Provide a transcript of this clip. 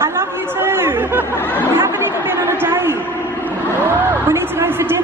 I love you too. We haven't even been on a date. We need to go for dinner.